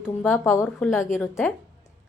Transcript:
ತುಂಬ ಪವರ್ಫುಲ್ ಆಗಿರುತ್ತೆ.